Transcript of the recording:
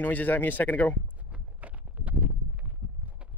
Noises at me a second ago.